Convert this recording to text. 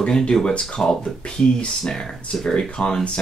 We're going to do what's called the P snare. It's a very common